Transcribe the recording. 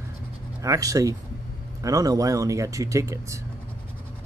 Actually, I don't know why I only got 2 tickets.